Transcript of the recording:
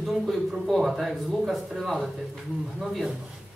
Думкою про Бога, так як з лука стріла летить, мгновенно.